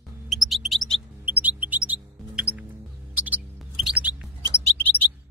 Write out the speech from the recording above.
(no speech)